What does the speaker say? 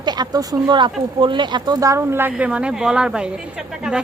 এত সুন্দর আপু, পরলে এত দারুণ লাগবে, মানে বলার বাইরে।